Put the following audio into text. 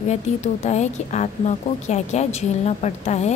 व्यतीत होता है कि आत्मा को क्या क्या झेलना पड़ता है।